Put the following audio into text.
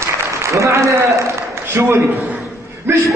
ومعنا شوري مش.